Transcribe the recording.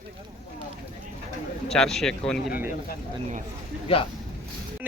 451 गेली. धन्यवाद.